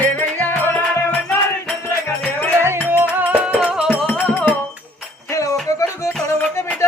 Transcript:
ఒక కొడుకు తన ఒక బిడ్డ.